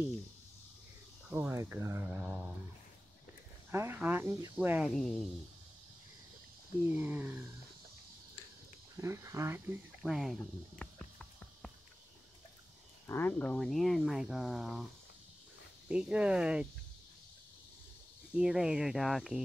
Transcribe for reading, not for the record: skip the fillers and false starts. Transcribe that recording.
Poor girl. Her hot and sweaty. Yeah. Her hot and sweaty. I'm going in, my girl. Be good. See you later, doggy.